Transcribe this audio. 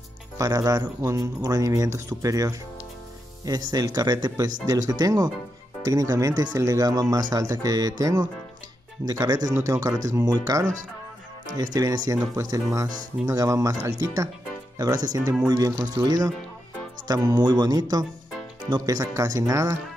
para dar un rendimiento superior. Es el carrete pues de los que tengo, técnicamente es el de gama más alta que tengo. De carretes no tengo carretes muy caros. Este viene siendo pues el más, una gama más altita. La verdad se siente muy bien construido, está muy bonito, no pesa casi nada.